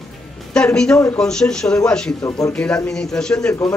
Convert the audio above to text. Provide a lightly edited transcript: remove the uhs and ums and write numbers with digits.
Terminó el consenso de Washington porque la Administración del Comercio